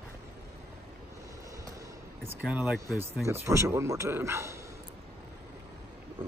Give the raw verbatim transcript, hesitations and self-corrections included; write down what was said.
It's kind of like those things. Gotta push it one more time.